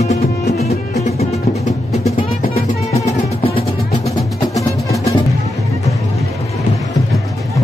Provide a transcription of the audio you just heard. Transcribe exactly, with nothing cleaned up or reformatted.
(no speech)